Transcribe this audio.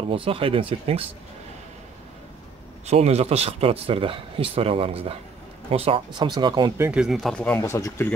Болса, Hidden Settings сол мына жақта шығып тұрады сіздерде историяларыңызда. Осы Samsung аккаунтпен кезінде тартылған болса, жүктелген.